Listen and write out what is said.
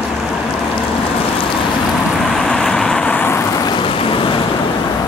(no speech)